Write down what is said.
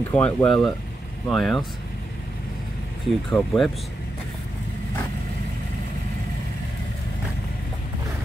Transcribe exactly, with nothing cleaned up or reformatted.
Quite well at my house. A few cobwebs.